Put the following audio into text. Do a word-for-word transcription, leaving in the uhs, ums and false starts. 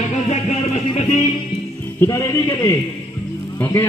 Silakan Zakar masing-masing. Sudah ready ke nih? Oke.